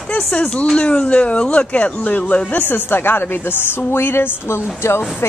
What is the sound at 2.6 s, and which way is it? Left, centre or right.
A woman's voice, left.